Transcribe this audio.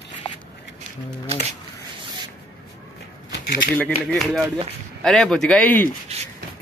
लगी लगी लगी, हट जा हट जा। अरे बुझ गई।